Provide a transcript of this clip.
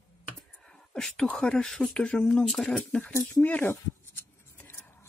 Что хорошо, тоже много разных размеров.